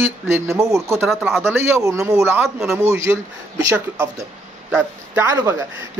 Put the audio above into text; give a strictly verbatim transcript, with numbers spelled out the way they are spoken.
للنمو الكتلات العضلية ونمو العظم ونمو الجلد بشكل أفضل. طيب تعالوا بقى.